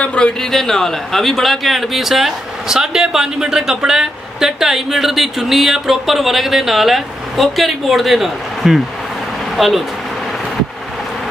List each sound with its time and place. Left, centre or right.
0.0 s speech: centre
0.4 s speech: centre